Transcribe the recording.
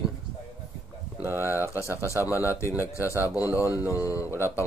Na kasama natin nagsasabong noon nung wala pang